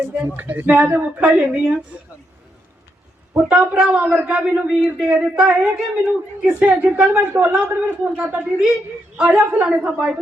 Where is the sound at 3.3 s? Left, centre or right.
Centre.